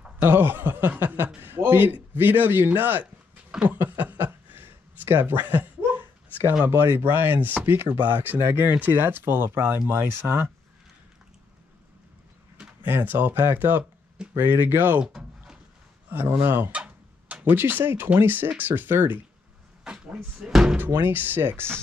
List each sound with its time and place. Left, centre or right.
0.2 s speech: right
3.7 s a sound: right
6.7 s speech: right
7.6 s speech: right
8.0 s speech: right
8.4 s speech: right
12.8 s speech: right
15.1 s a sound: centre
16.1 s speech: right
16.7 s a sound: right
17.5 s speech: right
19.9 s a sound: centre
20.3 s speech: centre
20.7 s speech: right